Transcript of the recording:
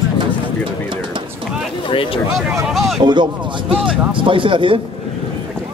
You're gonna be there. Great. Oh, we got space out here.